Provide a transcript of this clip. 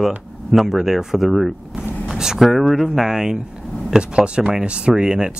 Number there for the root. Square root of 9 is plus or minus 3, and it's